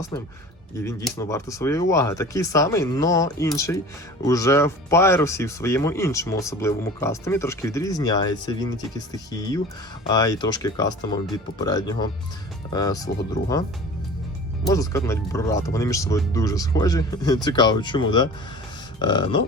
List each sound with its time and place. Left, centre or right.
0.1 s speech: centre
10.1 s speech: centre
13.4 s speech: left
14.7 s speech: centre